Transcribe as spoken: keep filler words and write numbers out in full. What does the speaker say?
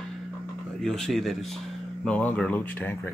But you'll see that it's no longer a loach tank right.